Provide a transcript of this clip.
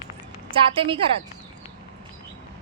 जाते मी घरात.